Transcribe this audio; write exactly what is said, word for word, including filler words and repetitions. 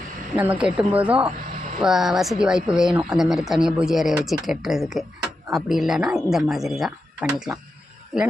நம்ம கெட்டும்போதும் வ வசதி வாய்ப்பு வேணும், அந்த மாதிரி தனியாக பூஜை அறையை வச்சு கட்டுறதுக்கு. அப்படி இல்லைன்னா இந்த மாதிரி தான் பண்ணிக்கலாம். இல்லைன்னா.